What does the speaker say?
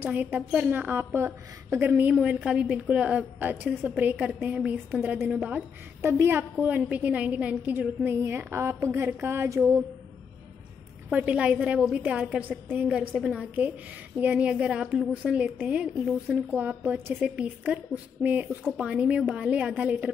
चाहें तब, वरना आप अगर नीम ऑयल का भी बिल्कुल अच्छे से स्प्रे करते हैं 20-15 दिनों बाद, तब भी आपको NPK 99 की ज़रूरत नहीं है। आप घर का जो फर्टिलाइज़र है वो भी तैयार कर सकते हैं घर से बना के। यानी अगर आप लहसुन लेते हैं, लहसुन को आप अच्छे से पीस कर उसमें उसको पानी में उबाल लें, आधा लीटर।